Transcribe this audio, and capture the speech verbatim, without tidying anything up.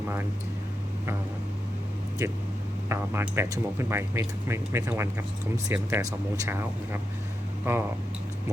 มาณ เจ็ดประมาณ แปด ชั่วโมงขึ้นไปไม่ไม่ไม่ทั้งวันครับ ผมเสียบตั้งแต่สองโมงเช้านะครับ ก็